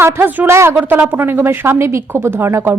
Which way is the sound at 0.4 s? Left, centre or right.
Right.